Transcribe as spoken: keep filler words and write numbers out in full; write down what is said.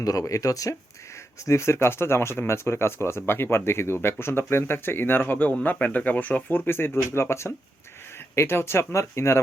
হবে। এটা হচ্ছে স্লিভসের কাজটা, জামার সাথে ম্যাচ করে কাজ করা আছে। বাকি পার্ট দেখিয়ে দিব। ব্যাক পোর্শনটা প্লেন থাকছে, ইনার হবে ওড়না, প্যান্টের কাপড় সহ ফোর পিস এই ড্রেসগুলো পাচ্ছেন। এটা হচ্ছে আপনার ইনার।